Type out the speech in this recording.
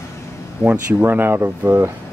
Once you run out of